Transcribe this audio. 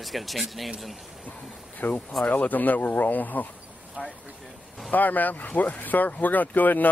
Just got to change names and. Cool. All right, I'll let them know we're rolling. All right, appreciate it. All right, ma'am. Sir, we're going to go ahead and.